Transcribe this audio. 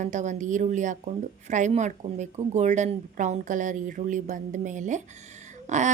ಅಂತ ಒಂದು ಈರುಳ್ಳಿ ಹಾಕ್ಕೊಂಡು ಫ್ರೈ ಮಾಡ್ಕೊಬೇಕು. Golden brown colour ಈರುಳ್ಳಿ ಬಂದ ಮೇಲೆ.